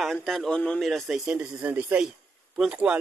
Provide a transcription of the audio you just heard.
Antal o número 666. Punt.